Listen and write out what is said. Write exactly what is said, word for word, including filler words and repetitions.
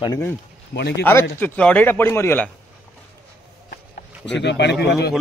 ପାଣି କାଇଁ? ବଣେଇକି। ଆବେ, ଚଢେଇଟା ପଡି ମରିଗଲା। ପାଣି ପିଇବା।